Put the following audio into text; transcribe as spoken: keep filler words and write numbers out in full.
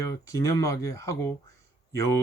기념하게 하고.